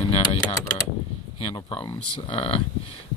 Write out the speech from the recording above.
You have handle problems.